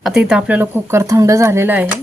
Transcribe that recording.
आता इथं आपल्याला कुकर थंड झालेला आहे.